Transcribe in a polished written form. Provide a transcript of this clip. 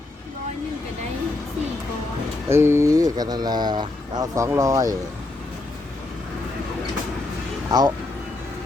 100 ก็ได้สี่ก้อน เออ ก็นั่นแหละ เอา 200 เอา